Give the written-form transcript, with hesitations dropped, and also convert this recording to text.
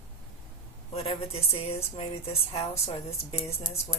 Whatever this is, maybe this house or this business,